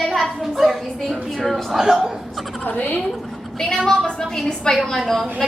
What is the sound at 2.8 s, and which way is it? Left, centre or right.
Speech, left.